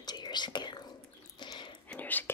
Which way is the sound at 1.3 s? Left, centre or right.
Left.